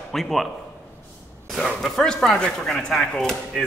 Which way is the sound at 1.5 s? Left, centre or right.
Centre.